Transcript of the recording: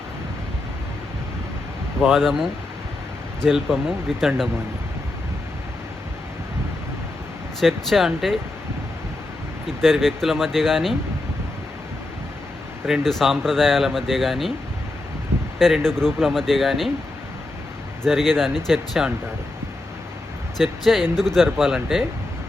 వాదము, జల్పము, వితండము అని. చర్చ అంటే ఇద్దరి వ్యక్తుల మధ్య కానీ, రెండు సాంప్రదాయాల మధ్య కానీ, అంటే రెండు గ్రూపుల మధ్య కానీ జరిగేదాన్ని చర్చ అంటారు. చర్చ ఎందుకు జరపాలంటే